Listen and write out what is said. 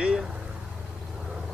Meia.